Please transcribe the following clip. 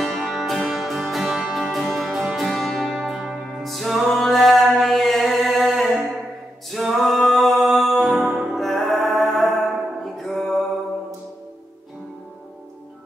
Don't let me in, don't let me go.